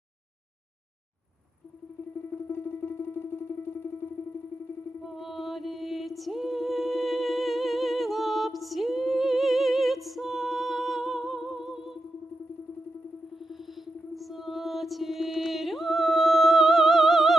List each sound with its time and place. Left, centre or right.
2.5 s music: left
5.0 s music: centre
13.5 s music: centre